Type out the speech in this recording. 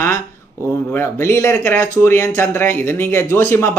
வெளியில் இருக்கிற சூரியன் சந்திரன் இது நீங்கள் ஜோசியமாக.